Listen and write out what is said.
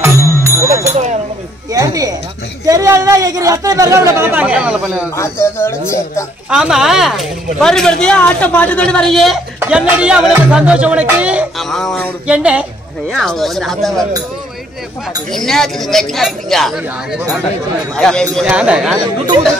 ஏண்டி தெரியாதுதான் கேக்குற, எத்தனை பேர் உன்னை பார்ப்பாங்க? ஆமா, மறுபடியும் ஆட்டம் பாட்டுத்தோடு வரீங்க, என்னடியா அவ்வளவு சந்தோஷம் உனக்கு? என்ன என்னத்துக்கு கட்டி இருப்பீங்க?